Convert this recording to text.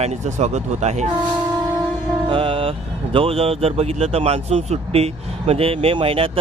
राणीचं स्वागत होत आहे. जवळजवळ जर बघितलं तर मान्सून सुट्टी म्हणजे मे महिन्यातच.